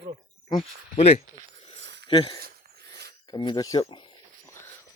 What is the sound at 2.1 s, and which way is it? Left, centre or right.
Speech, centre.